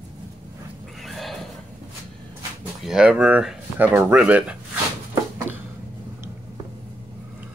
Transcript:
If you ever have a rivet